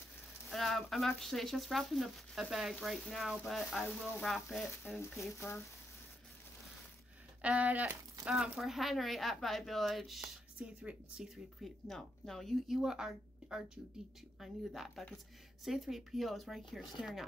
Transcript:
And I'm actually, it's just wrapped in a bag right now, but I will wrap it in paper. And for Henry at My Village, C3P, no, you are R2-D2. I knew that, because C-3PO is right here staring at